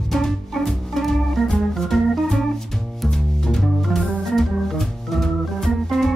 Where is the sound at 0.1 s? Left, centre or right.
Centre.